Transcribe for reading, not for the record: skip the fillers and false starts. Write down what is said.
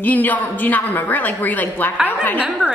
You don't, do you not remember it? Like, were you like blacked out? I remember